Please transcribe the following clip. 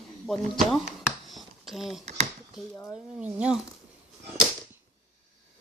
먼저 이렇게 열면요.